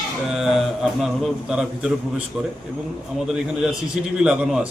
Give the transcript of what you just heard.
আপনার হলো তারা ভিতরে প্রবেশ করে এবং আমাদের এখানে যা সিসিটিভি লাগানো আছে।